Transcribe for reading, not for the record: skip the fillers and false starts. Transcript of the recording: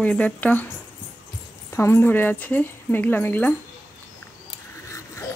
ওয়েদারটা থাম ধরে আছে, মেঘলা মেঘলা।